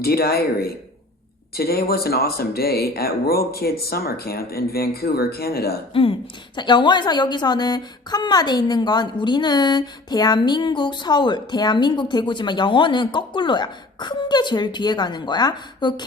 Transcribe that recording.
Dear Diary, today was an awesome day at World Kids Summer Camp in Vancouver, Canada. 자, 영어에서 여기서는 컴마돼 있는 건 우리는 대한민국 서울, 대한민국 대구지만 영어는 거꾸로야. 큰 게 제일 뒤에 가는 거야. 그